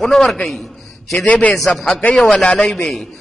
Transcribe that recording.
نه ورکوي چې دی به یې ذبحه کوي او حلالوي به یې.